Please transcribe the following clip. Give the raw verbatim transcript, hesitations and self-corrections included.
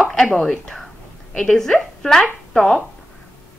Above it. It is a flat top.